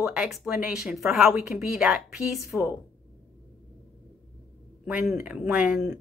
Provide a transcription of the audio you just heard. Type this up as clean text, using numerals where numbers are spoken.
Explanation for how we can be that peaceful when